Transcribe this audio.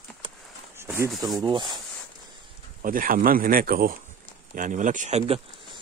شديدة الوضوح. وادي الحمام هناك اهو، يعني مالكش حجة.